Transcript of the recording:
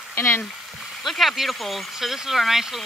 And then look how beautiful. So this is our nice little